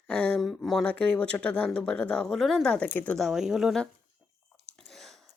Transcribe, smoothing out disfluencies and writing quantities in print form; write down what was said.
মনাকেও এই বছরটা ধান দুব্বাটা দেওয়া হলো না, দাদাকে তো দেওয়াই হলো না।